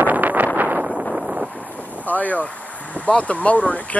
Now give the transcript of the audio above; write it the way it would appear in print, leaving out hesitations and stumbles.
I bought the motor and it came.